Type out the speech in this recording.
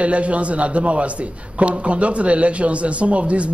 Elections in Adamawa State, conducted elections, and some of these